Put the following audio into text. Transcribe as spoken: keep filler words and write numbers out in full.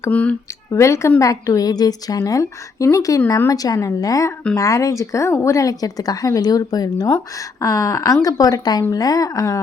Welcome back to A J's channel. இன்றைக்கி நம்ம சேனலில் மேரேஜுக்கு ஊர் அழைக்கிறதுக்காக வெளியூர் போயிருந்தோம். அங்கே போகிற டைமில்.